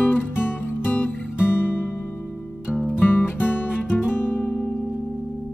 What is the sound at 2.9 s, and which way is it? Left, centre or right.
Music, left.